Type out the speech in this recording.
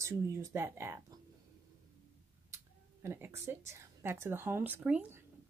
To use that app. I'm going to exit back to the home screen.